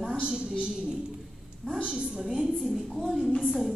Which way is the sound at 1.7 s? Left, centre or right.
Right.